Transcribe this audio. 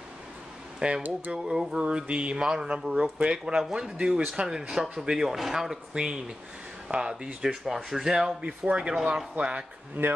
And we'll go over the model number real quick. What I wanted to do is kind of an instructional video on how to clean these dishwashers. Now, before I get a lot of flack, no,